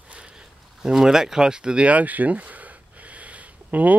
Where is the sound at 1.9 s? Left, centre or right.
Right.